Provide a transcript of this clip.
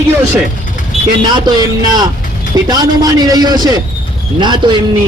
ગયો છે કે ના તો એમના પિતાનું માની રહ્યો છે, ના તો એમની.